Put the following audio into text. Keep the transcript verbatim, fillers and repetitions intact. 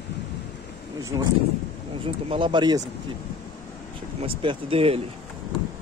Conjunto, conjunto malabarismo aqui. Chego mais perto dele.